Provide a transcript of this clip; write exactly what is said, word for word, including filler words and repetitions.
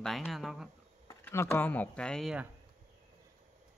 Tán nó nó có một cái.